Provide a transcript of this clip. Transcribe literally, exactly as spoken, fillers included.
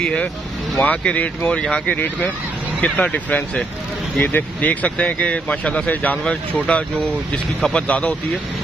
है वहाँ के रेट में और यहाँ के रेट में कितना डिफरेंस है। ये देख देख सकते हैं कि माशाल्लाह से जानवर छोटा जो जिसकी खपत ज़्यादा होती है।